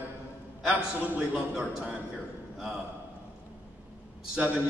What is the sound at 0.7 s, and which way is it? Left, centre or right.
Speech, right.